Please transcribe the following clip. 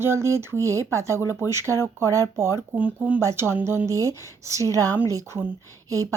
জল দিয়ে ধুয়ে পাতাগুলো পরিষ্কার করার পর কুমকুম বা চন্দন দিয়ে শ্রীরাম লিখুন। এই।